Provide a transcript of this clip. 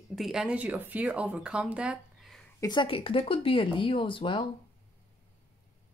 The energy of fear overcome that. It's like there could be a Leo as well.